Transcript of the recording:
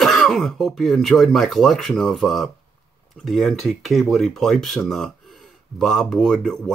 Hope you enjoyed my collection of the antique Kaywoodie pipes and the Bob Wood